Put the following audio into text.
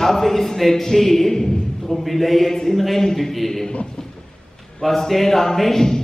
Schaffe is net schee, drum will er jetzt in Rente geh. Was der dann möcht,